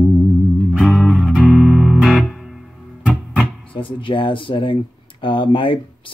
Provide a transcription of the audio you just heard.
So that's the jazz setting. My